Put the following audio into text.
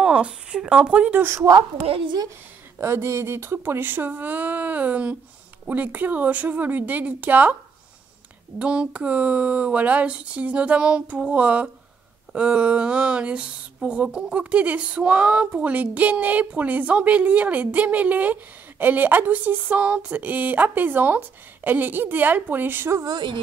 Un produit de choix pour réaliser des trucs pour les cheveux ou les cuirs chevelus délicats. Donc voilà, elle s'utilise notamment pour concocter des soins, pour les gainer, pour les embellir, les démêler. Elle est adoucissante et apaisante. Elle est idéale pour les cheveux et les